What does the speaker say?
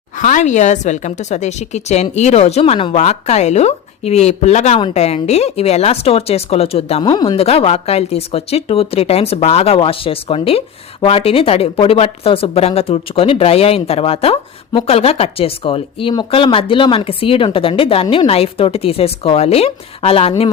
Hi viewers, welcome to Swadeshi Kitchen. ఈరోజు మనం వాక్కాయలు, ఇవి పుల్లగా ఉంటాయండి. ఇవి ఎలా స్టోర్ చేసుకోవాలో చూద్దాము. ముందుగా వాక్కాయలు తీసుకొచ్చి 2-3 టైమ్స్ బాగా వాష్ చేసుకోండి. వాటిని పొడి బట్టతో శుభ్రంగా తుడుచుకొని డ్రై అయిన తర్వాత ముక్కలుగా కట్ చేసుకోవాలి. ఈ ముక్కల మధ్యలో మనకి సీడ్ ఉంటుందండి, దాన్ని నైఫ్ తోటి తీసేసుకోవాలి. అలా అన్ని.